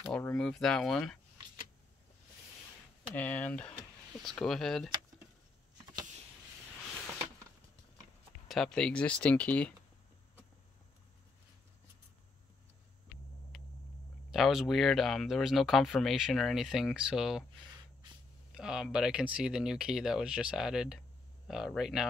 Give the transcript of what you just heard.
I'll remove that one. And let's go ahead, tap the existing key. That was weird. There was no confirmation or anything, so but I can see the new key that was just added right now.